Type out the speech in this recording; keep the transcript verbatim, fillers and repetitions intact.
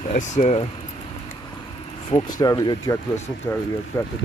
That's uh, Fox Terrier, Jack Russell Terrier, Patterdale.